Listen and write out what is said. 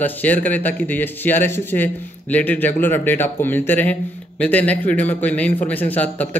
Share करें ताकि CRSU से related regular update आपको मिलते रहें। मिलते हैं नेक्स्ट वीडियो में कोई नई इन्फॉर्मेशन के साथ, तब तक।